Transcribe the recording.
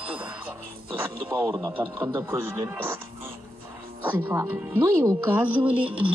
Досымды бауырына тартқанда көзінен ыстық Цикла, но и указывали.